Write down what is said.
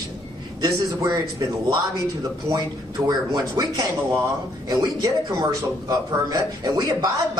This is where it's been lobbied to the point to where once we came along and we get a commercial permit and we abide